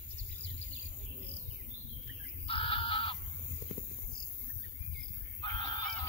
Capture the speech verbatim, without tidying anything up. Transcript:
(no speech)